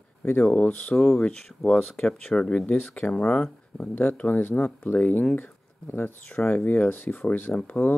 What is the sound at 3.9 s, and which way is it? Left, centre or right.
Speech, left.